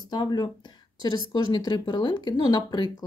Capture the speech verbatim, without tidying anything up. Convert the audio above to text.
Ставлю через кожні три перлинки, ну, наприклад.